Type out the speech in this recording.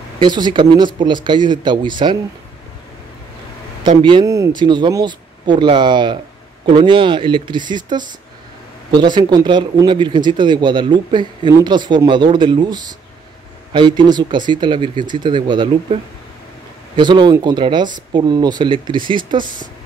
Eso si caminas por las calles de Tahuizán. También si nos vamos por la colonia Electricistas, podrás encontrar una Virgencita de Guadalupe en un transformador de luz. Ahí tiene su casita la Virgencita de Guadalupe. Eso lo encontrarás por los electricistas.